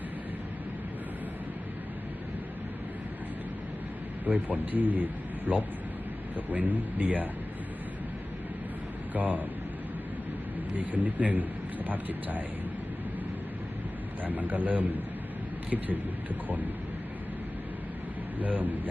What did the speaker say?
ด้วยผลที่ลบ ยกเว้นเดีย ก็ดีขึ้นนิดนึงสภาพจิตใจ แต่มันก็เริ่มคิดถึงทุกคน เริ่ม